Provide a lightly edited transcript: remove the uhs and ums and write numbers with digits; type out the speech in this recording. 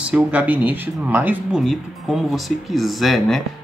Seu gabinete mais bonito como você quiser, né?